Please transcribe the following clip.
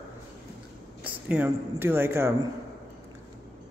You know, do like